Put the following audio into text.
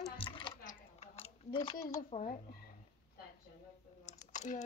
This is the front.